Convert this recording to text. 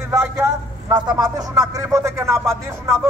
Να σταματήσουν να κρύβονται και να απαντήσουν, να δώσουν.